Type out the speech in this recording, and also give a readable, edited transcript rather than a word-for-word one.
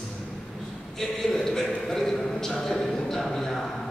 E io ho detto, beh, guarda che l'Annunciata è venuta a Milano.